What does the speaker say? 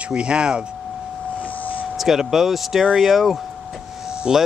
We have. It's got a Bose stereo, leather.